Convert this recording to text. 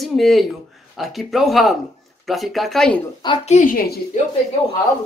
e meio aqui para o ralo, para ficar caindo. Aqui, gente, eu peguei o ralo.